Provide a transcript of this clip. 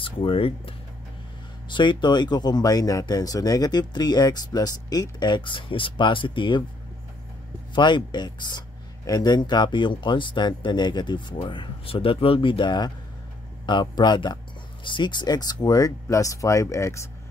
Squared. So ito, i-combine natin. So negative 3x plus 8x is positive 5x. And then copy yung constant na negative 4. So that will be the product. 6x squared plus 5x.